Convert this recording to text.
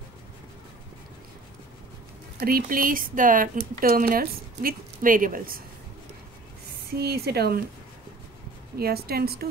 Replace the terminals with variables. C is a term, S tends to